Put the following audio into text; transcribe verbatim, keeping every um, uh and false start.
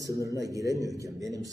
Sınırına giremiyorken benim.